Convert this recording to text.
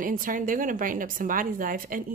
In turn, they're going to brighten up somebody's life and